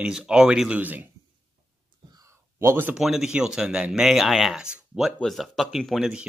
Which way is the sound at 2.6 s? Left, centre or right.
Right.